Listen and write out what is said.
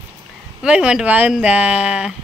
భోగిమంట బాగుందా?